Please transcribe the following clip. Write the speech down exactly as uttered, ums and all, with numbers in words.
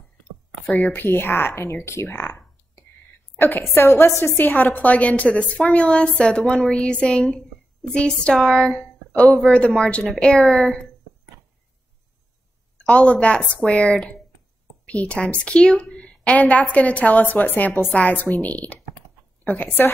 for your p hat and your q hat. Okay, so let's just see how to plug into this formula. So the one we're using, z star over the margin of error, all of that squared, p times q, and that's gonna tell us what sample size we need. Okay, so